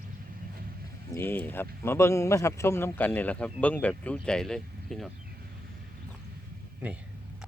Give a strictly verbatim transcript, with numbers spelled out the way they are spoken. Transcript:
นี่ครับ มาเบิ้งมาหับชมน้ำกันนี่แหละครับ เบิ้งแบบจุใจเลยพี่น้อง นี่